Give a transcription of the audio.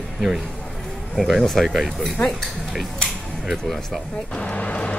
入院、今回の再開という。はい。はい、ありがとうございました。はい。